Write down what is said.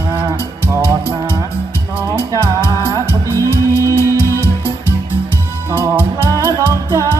ก่อนนะน้องจ๋าคนดี ก่อนลาน้องจ๋า